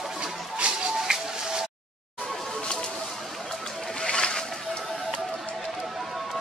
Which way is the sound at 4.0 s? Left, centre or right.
Left.